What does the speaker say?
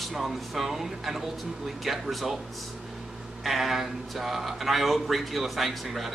On the phone and ultimately get results. And I owe a great deal of thanks and gratitude.